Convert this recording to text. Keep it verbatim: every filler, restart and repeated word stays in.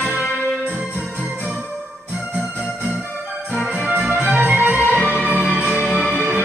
(no speech)